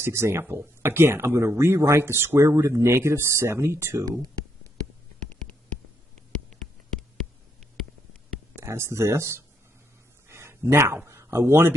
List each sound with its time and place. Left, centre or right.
0.0 s speech: right
8.5 s speech: right
10.2 s a sound: right
11.1 s speech: right